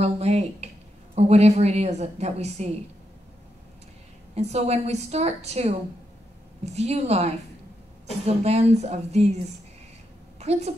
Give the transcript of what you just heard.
A lake, or whatever it is that we see. And so when we start to view life through the lens of these principles,